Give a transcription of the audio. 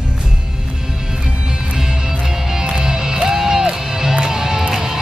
(no speech)